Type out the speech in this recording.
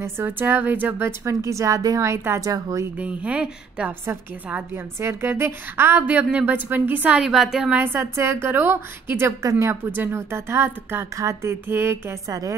सोचा भाई जब बचपन की यादें हमारी ताज़ा हो ही गई हैं तो आप सबके साथ भी हम शेयर कर दें। आप भी अपने बचपन की सारी बातें हमारे साथ शेयर करो कि जब कन्या पूजन होता था तो क्या खाते थे, कैसा।